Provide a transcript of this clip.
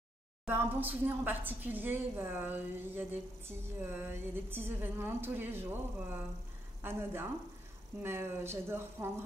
Un bon souvenir en particulier, il y a des petits événements tous les jours anodins, mais j'adore prendre